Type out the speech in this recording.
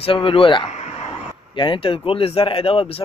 بسبب الولعه. يعني انت كل الزرع دوت بسبب.